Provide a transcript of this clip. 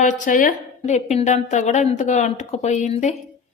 వచ్చాయో. పిండి అంతా కూడా ఎంతగా అంటుకుపోయింది.